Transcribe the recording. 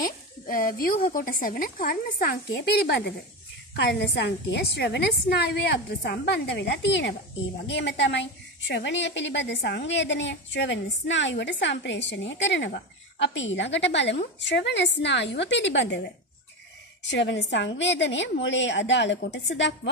ව්‍යුහ කොටස වන කර්ණ සංකය පිළිබඳව. කර්ණ සංකය ශ්‍රවණ ස්නායුවේ අග්‍ර සම්බන්ධ වෙලා තියෙනවා. ඒ වගේම තමයි ශ්‍රවණය පිළිබඳ සංවේදනය ශ්‍රවණ ස්නායුවට සම්ප්‍රේෂණය කරනවා. අපි ඊළඟට බලමු ශ්‍රවණ ස්නායුව පිළිබඳව. ශ්‍රවණ සංවේදනය මොළයේ අදාළ කොටස දක්වා.